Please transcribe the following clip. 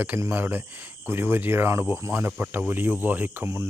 ന്മാരുടെ ഗുരുവര്യരാണ് ബഹുമാനപ്പെട്ട വലിയുല്ലാഹി.